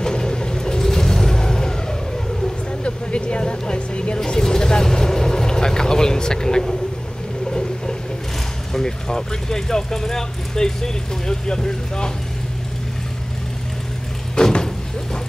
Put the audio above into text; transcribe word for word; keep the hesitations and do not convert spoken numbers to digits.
Stand up a video that way so you get us in the back. Okay, I will in a second now. When we've parked. Appreciate y'all coming out. You stay seated till we hook you up here to the dock.